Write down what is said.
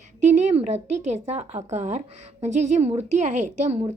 तिने मृत्तिकेचा आकार, म्हणजे जी मूर्ती आहे त्या मूर्ती.